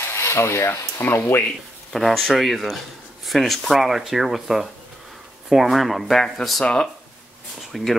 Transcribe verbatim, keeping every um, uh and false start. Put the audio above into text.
Oh yeah, I'm gonna wait, but I'll show you the finished product here with the former. I'm gonna back this up so we can get a